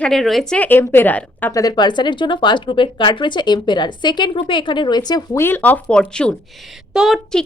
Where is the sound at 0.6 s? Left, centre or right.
Left.